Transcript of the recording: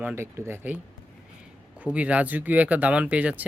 দামানটা একটু দেখাই, খুবই রাজকীয় একটা দামান পেয়ে যাচ্ছে।